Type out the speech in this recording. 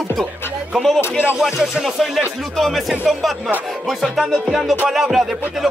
Como vos quieras, guacho, yo no soy Lex Luthor, me siento un Batman. Voy soltando, tirando palabras, después te lo